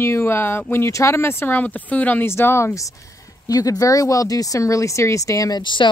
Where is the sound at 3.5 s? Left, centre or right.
Left.